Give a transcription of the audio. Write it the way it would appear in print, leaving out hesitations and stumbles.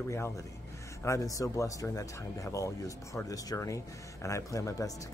Reality. And I've been so blessed during that time to have all of you as part of this journey, and I plan my best to